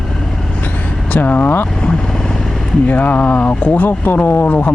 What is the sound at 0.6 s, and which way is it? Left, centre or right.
Vehicle, left.